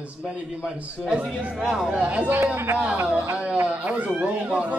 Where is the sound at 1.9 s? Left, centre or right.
Right.